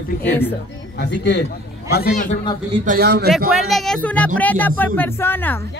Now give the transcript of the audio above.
Eso. Así que pasen a hacer una filita ya. Recuerden, es una prenda por persona.